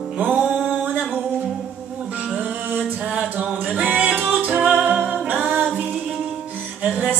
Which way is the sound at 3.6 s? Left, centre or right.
Right.